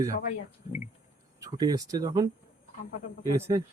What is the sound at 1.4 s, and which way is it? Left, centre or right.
Speech, centre.